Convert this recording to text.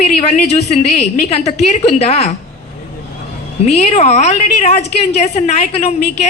మీరు ఇవన్నీ చూసింది మీకు అంత తీరుకుందా? మీరు ఆల్రెడీ రాజకీయం చేసిన నాయకులు, మీకే.